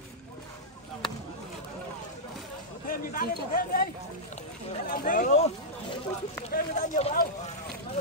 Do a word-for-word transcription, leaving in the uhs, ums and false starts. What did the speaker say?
Thêm người ta đi, thêm đi. Để làm đi. Thêm người ta nhiều đâu.